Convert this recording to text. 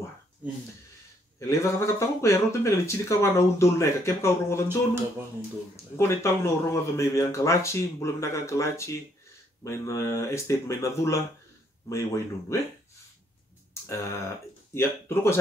E lai cakacakataka o koya e rauta beka ni 14,000 na eka, kevaka au rogoca donu. 14,000. Qo na italanoa au rogoca mai vei Uncle Archie, bula vinaka Uncle Archie, mai na estate mai Nacula, mai Wainunu, e? Ia, tukuna o koya sa